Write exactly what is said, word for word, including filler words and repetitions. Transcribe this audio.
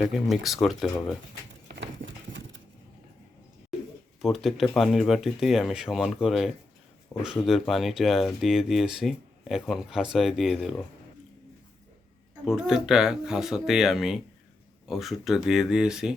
এটাকে মিক্স করতে হবে। প্রত্যেকটা পানির বাটিতেই আমি সমান করে ওষুধের পানিটা দিয়ে দিয়েছি। এখন খাঁচায় দিয়ে দেব। প্রত্যেকটা খাঁচাতেই আমি ওষুধটা দিয়ে দিয়েছি।